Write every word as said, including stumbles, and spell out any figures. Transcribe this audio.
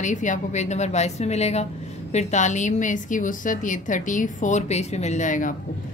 ये आपको page number बाईस में मिलेगा। फिर तालीम में इसकी वुसअत ये thirty four page पे मिल जाएगा आपको।